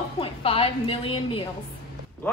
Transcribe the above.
12.5 million meals.